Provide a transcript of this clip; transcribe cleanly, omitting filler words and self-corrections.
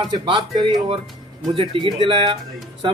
से बात करी और मुझे टिकट दिलाया। सब।